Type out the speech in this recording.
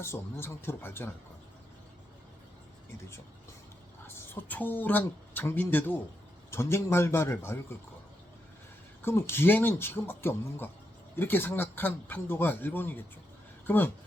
수 없는 상태로 발전할 거야. 이해되죠? 소초한 장비인데도 전쟁 발발을 막을 거야. 그러면 기회는 지금밖에 없는가? 이렇게 생각한 판도가 일본이겠죠. 그러면